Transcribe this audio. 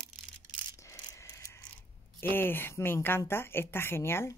Me encanta, está genial.